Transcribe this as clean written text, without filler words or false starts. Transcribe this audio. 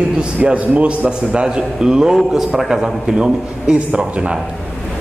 E as moças da cidade loucas para casar com aquele homem extraordinário.